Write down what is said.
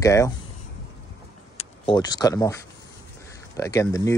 Or just cut them off. But again, the new